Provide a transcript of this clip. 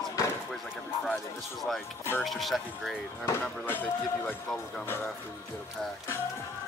We had a quiz like every Friday. And this was like first or second grade. And I remember like they'd give you like bubble gum right after you get a pack.